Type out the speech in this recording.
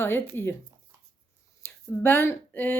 Gayet iyi. Ben